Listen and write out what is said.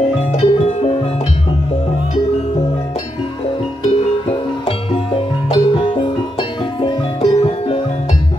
(no speech)